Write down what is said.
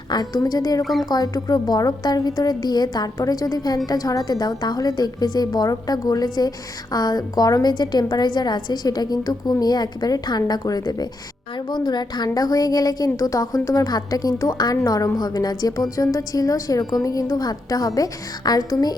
আর তুমি যদি এরকম কয়েক টুকরো বরফ তার ভিতরে দিয়ে তারপরে যদি ফ্যানটা ঝরাতে দাও, তাহলে দেখবে যে এই বরফটা গলে যে গরমে যে টেম্পারেচার আছে সেটা কিন্তু কমিয়ে একেবারে ঠান্ডা করে দেবে। আর বন্ধুরা, ঠান্ডা হয়ে গেলে কিন্তু তখন তোমার ভাতটা কিন্তু আর নরম হবে না, যে পর্যন্ত ছিল সেরকমই কিন্তু ভাতটা হবে। আর তুমি